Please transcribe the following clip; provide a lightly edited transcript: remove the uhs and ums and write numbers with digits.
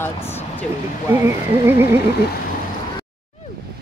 Doing well.